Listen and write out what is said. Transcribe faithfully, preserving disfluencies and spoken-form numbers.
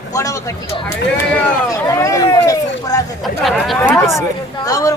புடவை கட்டிக்கோ. சூப்பரா இருக்குது. கவர்.